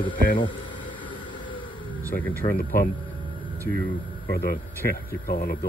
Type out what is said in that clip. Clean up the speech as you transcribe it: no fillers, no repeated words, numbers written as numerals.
The panel, so I can turn the pump to, or the, yeah, I keep calling it a